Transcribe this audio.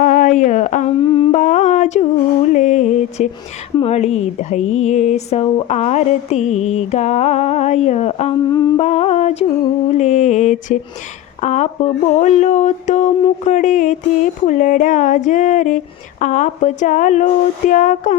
અંબા ઝૂલે છે. મળી હૈયે સૌ આરતી ગાય, અંબા ઝૂલે છે. આપ બોલો તો મુખડેથી ફૂલડા ઝરે, આપ ચાલો ત્યાં.